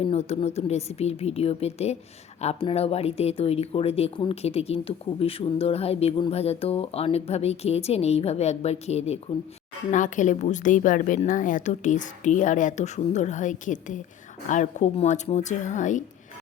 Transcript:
নতুন নতুন রেসিপির ভিডিও পেতে। আপনারাও বাড়িতে তৈরি করে দেখুন, খেতে কিন্তু খুবই সুন্দর হয়। বেগুন ভাজা তো অনেকভাবেই খেয়েছেন, এইভাবে একবার খেয়ে দেখুন। না খেলে বুঝতেই পারবেন না এত টেস্টি আর এত সুন্দর হয় খেতে, আর খুব মচমচে হয়।